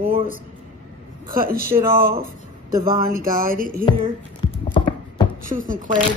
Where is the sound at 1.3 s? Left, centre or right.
Right.